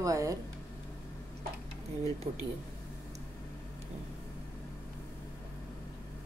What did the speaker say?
Wire I will put here.